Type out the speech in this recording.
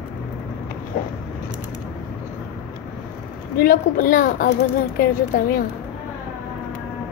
Dulu aku pernah pasang karakter Tamiya.